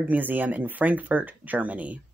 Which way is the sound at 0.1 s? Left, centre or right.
Right.